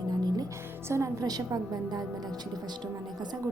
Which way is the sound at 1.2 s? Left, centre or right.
Right.